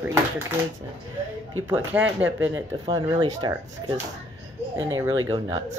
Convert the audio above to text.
For Easter kids. And if you put catnip in it, the fun really starts, because then they really go nuts.